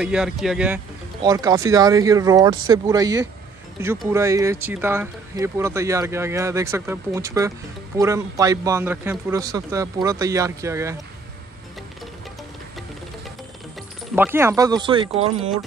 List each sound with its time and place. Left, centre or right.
0.0 s speech: centre
1.2 s speech: centre
14.1 s speech: centre